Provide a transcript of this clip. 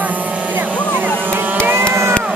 Get down, get down, get down!